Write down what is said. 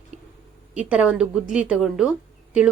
ಈ ಥರ ಒಂದು ಗುದ್ಲಿ ತಗೊಂಡು.